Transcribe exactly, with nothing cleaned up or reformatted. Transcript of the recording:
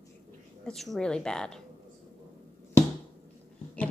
It's really bad.